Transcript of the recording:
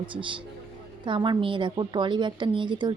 25। তো আমার মেয়ে দেখো ট্রলি ব্যাগটা নিয়ে যেতে ওর।